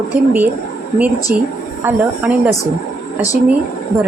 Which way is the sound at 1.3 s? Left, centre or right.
Right.